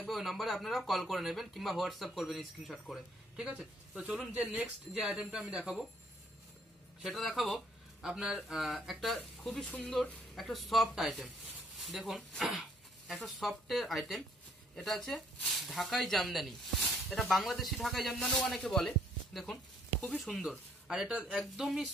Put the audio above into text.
ওই নাম্বারে আপনারা কল করে নেবেন কিংবা হোয়াটসঅ্যাপ করবেন স্ক্রিনশট করে, ঠিক আছে? তো চলুন যে নেক্সট যে আইটেমটা আমি দেখাবো সেটা দেখাবো আপনার একটা খুবই সুন্দর একটা সফট আইটেম। দেখুন একটা সফটের আইটেম, এটা আছে ঢাকাই জামদানি। এটা বাংলাদেশি ঢাকাই জামদানিও অনেকে বলে। দেখুন খুবই সুন্দর, আর এটা একদমই।